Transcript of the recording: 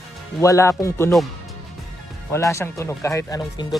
Wala pong tunog. Wala siyang tunog kahit anong pindot.